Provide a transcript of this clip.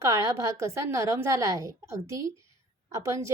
काळा भाग कसा नरम झाला आहे. अगदी आपण जे.